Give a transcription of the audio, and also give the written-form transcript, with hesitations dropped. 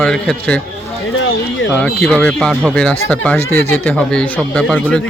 ক্ষেত্রে কিভাবে পার হবে, রাস্তার পাশ দিয়ে যেতে হবে, এইসব ব্যাপারগুলো একটু।